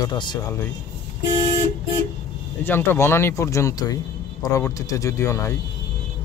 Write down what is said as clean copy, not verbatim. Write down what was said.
আছে ভালোই। এই জ্যামটা বনানী পর্যন্তই, পরবর্তীতে যদিও নাই।